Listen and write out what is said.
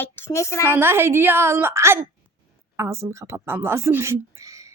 Neyse ben Sana hediye alma. Ay! Ağzımı kapatmam lazım benim.